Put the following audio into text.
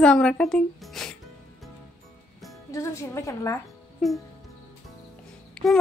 Jamra cutting. Joton sin bai kena la.